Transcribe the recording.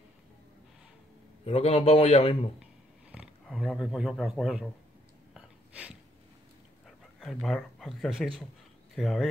Yo creo que nos vamos ya mismo. Ahora mismo yo me acuerdo. El banquecito que había.